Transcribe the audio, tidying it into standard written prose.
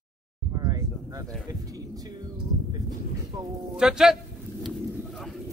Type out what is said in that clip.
All right, that's 15-2, 15-4. Chet, chet.